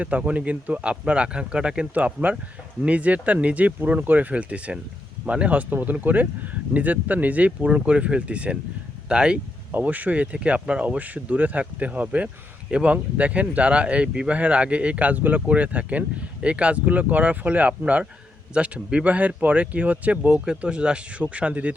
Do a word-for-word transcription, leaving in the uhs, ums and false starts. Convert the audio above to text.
তখনই কিন্তু আপনার আকাঙ্ক্ষাটা কিন্তু আপনার নিজেরটা নিজেই পূরণ করে ফেলতেছেন, মানে হস্তমৈথুন করে নিজেরটা নিজেই পূরণ করে ফেলতেছেন। তাই অবশ্যই এ থেকে আপনার অবশ্যই দূরে থাকতে হবে। এবং দেখেন, যারা এই বিবাহের আগে এই কাজগুলো করে থাকেন, এই কাজগুলো করার ফলে আপনার জাস্ট বিবাহের পরে কি হচ্ছে, বউকে তো জাস্ট সুখ শান্তি দিতে।